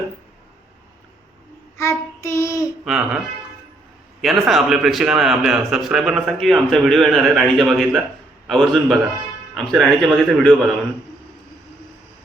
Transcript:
हत्ती. हां, यांना सांग, आपल्या प्रेक्षकांना, आपल्या सबस्क्रायबरना सांग की आमचा व्हिडिओ येणार आहे राणीच्या बागेतला, आवर्जून बघा. आमच्या राणीच्या बागेचा व्हिडिओ बघा म्हणून.